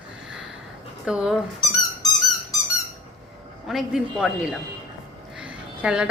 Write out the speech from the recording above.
তো অনেক দিন পর নিলাম খেলনাটা।